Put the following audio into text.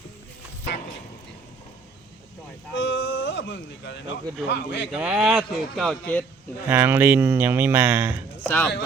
เออ มึงนี่ก็ได้เนาะ คือดวงดีแท้ ถืก 97 หางลินยังไม่มา เศร้า